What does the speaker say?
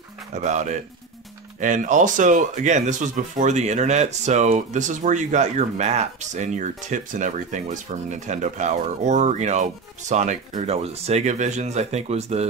about it. And also, again, this was before the internet, so this is where you got your maps and your tips and everything was from Nintendo Power, or, you know, Sonic, or no, was it Sega Visions, I think was the